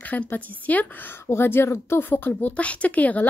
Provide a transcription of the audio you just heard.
Crème pâtissière وغادي نردوه فوق البوطه حتى كيغلى.